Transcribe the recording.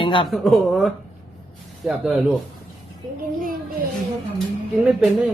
ครับ โอ้โห แซ่บตัวลูก กินไม่เป็น กินไม่เป็นได้